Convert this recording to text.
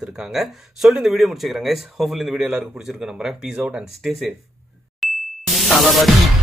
இருக்காங்க. சொல்லிட்டு இந்த வீடியோ முடிச்சுக்கிறேன் கைஸ். ஹோப்ஃபுல்லி இந்த வீடியோ எல்லாருக்கும் பிடிச்சிருக்கு நம்புறேன். Peace out and stay safe. Thalapathy.